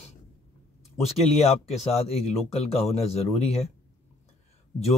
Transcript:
उसके लिए आपके साथ एक लोकल का होना ज़रूरी है जो।